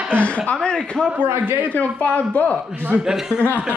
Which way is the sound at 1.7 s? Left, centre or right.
Left.